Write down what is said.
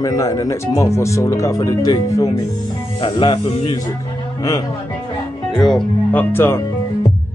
Out in the next month or so. Look out for the date, feel me? At Life and Music. Yo, Uptown.